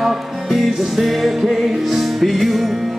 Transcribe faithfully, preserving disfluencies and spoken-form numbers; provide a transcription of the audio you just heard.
Is a staircase for you.